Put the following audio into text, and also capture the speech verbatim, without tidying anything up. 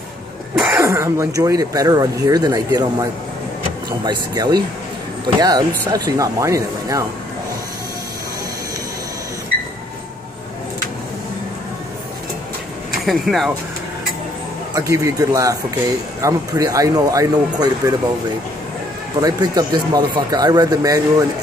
I'm enjoying it better on here than I did on my on my Sigelei. But yeah, I'm just actually not minding it right now. And now, I'll give you a good laugh, okay? I'm a pretty, I know, I know quite a bit about vape. But I picked up this motherfucker. I read the manual and